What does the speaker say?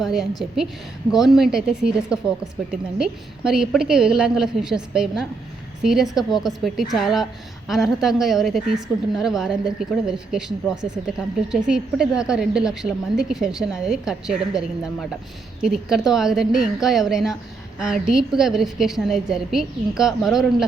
అని చెప్పి గవర్నమెంట్ అయితే సీరియస్గా ఫోకస్ పెట్టిందండి. మరి ఇప్పటికే వికలాంగుల పెన్షన్స్ పైన సీరియస్గా ఫోకస్ పెట్టి చాలా అనర్హతంగా ఎవరైతే తీసుకుంటున్నారో వారందరికీ కూడా వెరిఫికేషన్ ప్రాసెస్ అయితే కంప్లీట్ చేసి ఇప్పటిదాకా 2 లక్షల మందికి పెన్షన్ అనేది కట్ చేయడం జరిగిందనమాట. ఇది ఇక్కడితో ఆగదండి. ఇంకా ఎవరైనా డీప్గా వెరిఫికేషన్ అనేది జరిపి ఇంకా మరో 2